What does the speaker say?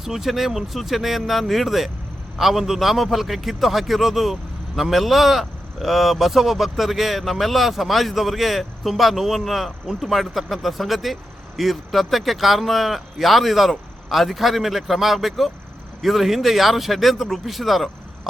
ಸೂಚನೆ ಮುನ್ಸೂಚನೆಯನ್ನು ನೀಡದೆ ಆ ಒಂದು ನಾಮಫಲಕ ಕಿತ್ತು ಹಾಕಿರೋದು ನಮ್ಮೆಲ್ಲ ಬಸವ ಭಕ್ತರಿಗೆ, ನಮ್ಮೆಲ್ಲ ಸಮಾಜದವರಿಗೆ ತುಂಬ ನೋವನ್ನು ಉಂಟು ಮಾಡಿರ್ತಕ್ಕಂಥ ಸಂಗತಿ. ಈ ಕೃತ್ಯಕ್ಕೆ ಕಾರಣ ಯಾರು ಇದ್ದಾರೋ ಆ ಅಧಿಕಾರಿ ಮೇಲೆ ಕ್ರಮ ಆಗಬೇಕು. ಇದರ ಹಿಂದೆ ಯಾರು ಷಡ್ಯಂತ್ರ ರೂಪಿಸಿದಾರೋ.